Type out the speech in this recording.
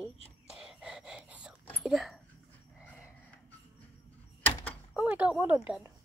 So weird. Oh, I got one undone.